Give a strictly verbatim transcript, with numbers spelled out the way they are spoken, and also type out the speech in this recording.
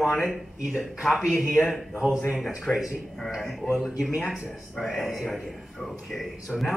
Want it, either copy it here, the whole thing, that's crazy, Right. or give me access. That was the idea. Okay. So now.